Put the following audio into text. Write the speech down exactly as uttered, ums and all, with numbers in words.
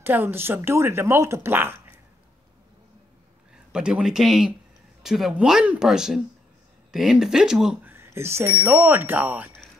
Telling the subdued to multiply. But then when it came to the one person, the individual, it said, Lord God.